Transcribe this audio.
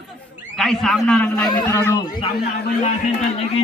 काय सामना रंगलाय मित्रांनो. सामना आवडला असेल तर लगेच.